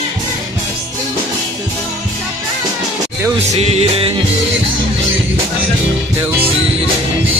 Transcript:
देउसी रे देउसी रे।